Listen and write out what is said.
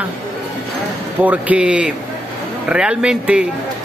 Porque realmente